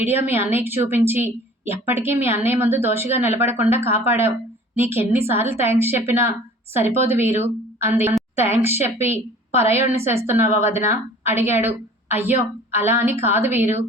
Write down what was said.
Video మీ అన్నయ్యకి చూపించి ఎప్పటికీ మీ అన్నయ్య ముందు దోషిగా నిలబడకుండా కాపాడావు. నీకెన్నిసార్లు thanks చెప్పినా సరిపోదు వీరు అంది. Thanks చెప్పి పరాయోడిని చేస్తున్నావా వదిన అడిగాడు. అయ్యో అలా అని కాదు వీరు.